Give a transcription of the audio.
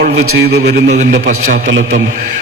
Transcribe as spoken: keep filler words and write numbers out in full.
ചെയ്തു വരുന്നതിന്റെ പശ്ചാത്തലത്തും.